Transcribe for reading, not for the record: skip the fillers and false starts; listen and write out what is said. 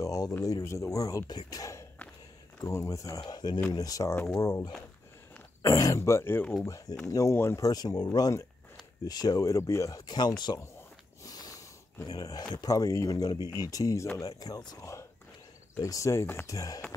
All the leaders of the world picked going with the new NESARA world. But it will, no one person will run the show. It'll be a council. And they're probably even going to be ETs on that council. They say that.